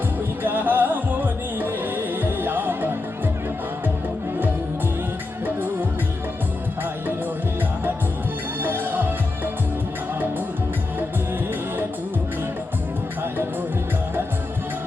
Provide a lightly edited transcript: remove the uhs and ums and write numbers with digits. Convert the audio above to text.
খুঁজা মরি রে আমার সোনা বন্ধু রে, তুমি কোথায় রহিলা রে? আমার সোনা বন্ধু রে, তুমি কোথায় রহিলা রে?